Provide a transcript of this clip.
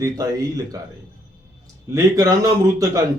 देता येईल का रे? लेकरांना मृतकांची.